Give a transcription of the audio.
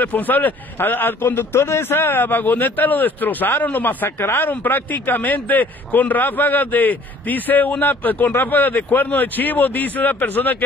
Responsable. Al conductor de esa vagoneta lo destrozaron, lo masacraron prácticamente con ráfagas de, con ráfagas de cuerno de chivo, dice una persona que